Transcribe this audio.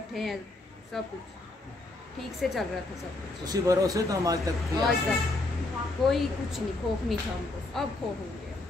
बैठे हैं, सब कुछ ठीक से चल रहा था सब कुछ। उसी भरोसे तो हम आज तक थे। आज तक कोई कुछ नहीं, खौफ नहीं था हमको, अब खौफ हो गया।